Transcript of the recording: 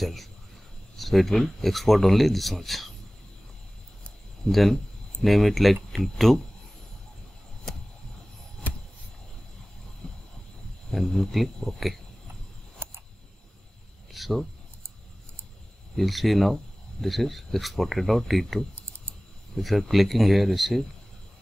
So it will export only this much. Then name it like T2 and then click OK. So you'll see now this is exported out T2. If you are clicking here, you see.